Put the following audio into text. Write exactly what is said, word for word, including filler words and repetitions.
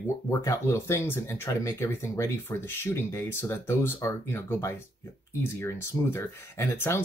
Work out little things and, and try to make everything ready for the shooting days so that those are, you know, go by easier and smoother. And it sounds